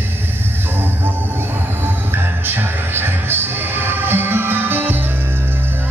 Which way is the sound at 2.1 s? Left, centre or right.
Right.